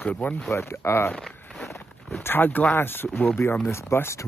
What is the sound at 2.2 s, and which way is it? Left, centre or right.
Speech, left.